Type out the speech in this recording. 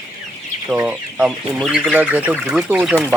তো এই মুরগিগুলো যেহেতু দ্রুত ওজন।